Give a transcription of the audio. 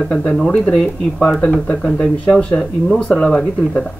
ಅಂತ ನೋಡಿದರೆ ಈ ಪಾರ್ಟಲ್ಲಿರ್ತಕ್ಕಂಥ ವಿಷಯಾಂಶ ಇನ್ನೂ ಸರಳವಾಗಿ ತಿಳಿತದ.